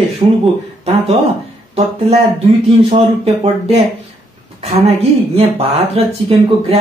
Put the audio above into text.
सुणबो, तां त तत्तिला 200-300 रुपया पड्डे खाना कि याँ भात र चिकनको।